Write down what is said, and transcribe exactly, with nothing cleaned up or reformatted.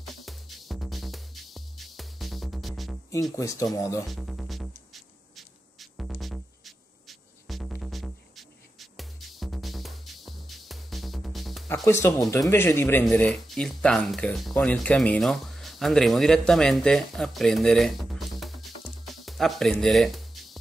In questo modo. A questo punto, invece di prendere il tank con il camino, andremo direttamente a prendere, a prendere.